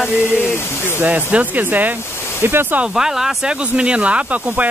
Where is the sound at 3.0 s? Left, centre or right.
Centre.